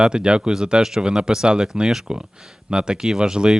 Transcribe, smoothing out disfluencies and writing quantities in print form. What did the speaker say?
Дякую за те, що ви написали книжку на такі важливі.